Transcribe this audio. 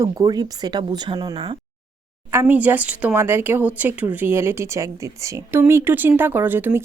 গরিব সেটা বোঝানো না, আমি জাস্ট তোমাদেরকে হচ্ছে একটু রিয়েলিটি চেক দিচ্ছি। তুমি একটু চিন্তা করো যে তুমি।